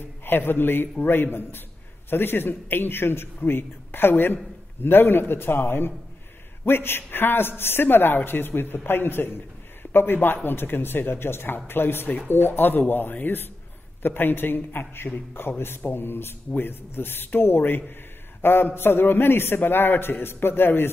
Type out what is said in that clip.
Heavenly raiment. So this is an ancient Greek poem known at the time, which has similarities with the painting, but we might want to consider just how closely or otherwise the painting actually corresponds with the story. So there are many similarities, but there is